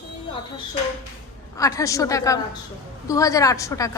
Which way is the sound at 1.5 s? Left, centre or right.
Centre.